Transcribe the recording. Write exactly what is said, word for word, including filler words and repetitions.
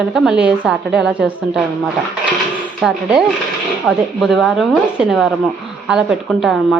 కనుక మళ్ళీ సాటర్డే అలా చేస్తుంటాను అనమాట. సాటర్డే అదే బుధవారము, శనివారము అలా పెట్టుకుంటాను అనమాట.